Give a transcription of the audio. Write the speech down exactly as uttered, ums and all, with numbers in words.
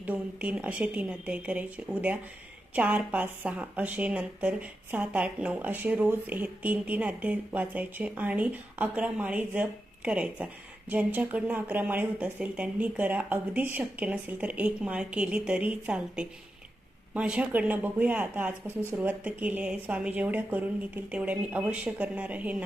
दोन, तीन असे तीन अध्याय करायचे. उद्या चार, पाच, सहा असे, नंतर सात, आठ, नऊ असे रोज हे तीन तीन अध्याय वाचायचे आणि अकरा माळी जप करायचा. ज्यांच्याकडनं अकरा माळी होत असेल त्यांनी करा, अगदीच शक्य नसेल तर एक माळ केली तरी चालते. माझ्याकडनं बघूया, आता आजपासून सुरुवात तर केली आहे. स्वामी जेवढ्या करून घेतील तेवढ्या मी अवश्य करणार आहे.